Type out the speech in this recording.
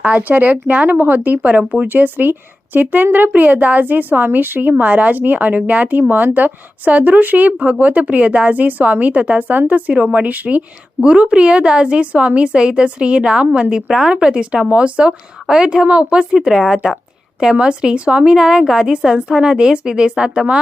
આચાર્ય જ્ઞાન મહોદી પરમ પૂજ્ય શ્રી જીતેન્દ્ર પ્રિયદાસજી સ્વામી શ્રી મહારાજની અનુજ્ઞાથી મહંત સદગુરુ શ્રી ભગવત પ્રિયદાસજી સ્વામી તથા સંત શિરોમણી શ્રી ગુરુપ્રિયદાસજી સ્વામી સહિત શ્રી રામ મંદિર પ્રાણ પ્રતિષ્ઠા મહોત્સવ અયોધ્યામાં ઉપસ્થિત રહ્યા હતા. તેમજ શ્રી સ્વામિનારાયણ ગાદી સંસ્થાના દેશ વિદેશના તમામ.